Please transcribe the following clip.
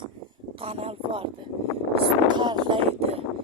Kanal vardı. Bizim tarlaydı.